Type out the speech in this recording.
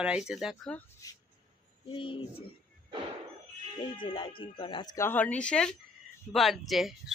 এই যে দেখো, এই যে লাইটিং করা। আজকে অহর্নিশের বার্থডে।